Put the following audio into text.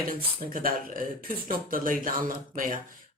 Ayrıntısına kadar püf noktalarıyla anlatmaya